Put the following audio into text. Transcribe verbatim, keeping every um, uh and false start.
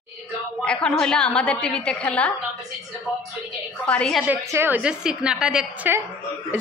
এখন হইলো আমাদের টিভিতে খেলা। ফারিহা দেখছে, ওই যে সিকনাটা দেখছে।